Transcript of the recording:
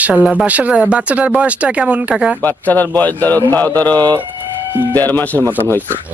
মাশাআল্লাহ। বাচ্চাটার বয়সটা কেমন কাকা? বাচ্চাটার বয়স ধরো তাও ধরো 1.5 মাসের মতন হয়েছে।